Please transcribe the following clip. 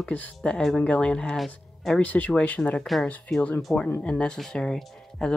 Focus that Evangelion has, every situation that occurs feels important and necessary, as